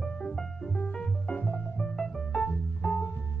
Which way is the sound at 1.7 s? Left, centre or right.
Centre.